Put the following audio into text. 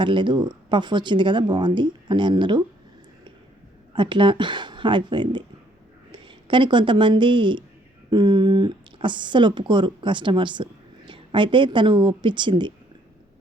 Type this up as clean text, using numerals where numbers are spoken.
పర్లేదు, పఫ్ వచ్చింది కదా బాగుంది అని అన్నారు. అట్లా అయిపోయింది. కానీ కొంతమంది అస్సలు ఒప్పుకోరు కస్టమర్స్. అయితే తను ఒప్పించింది.